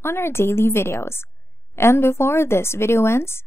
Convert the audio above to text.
on our daily videos. And before this video ends,